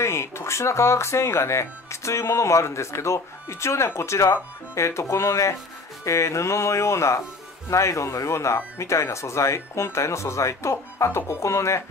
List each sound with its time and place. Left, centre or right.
0.0 s speech: left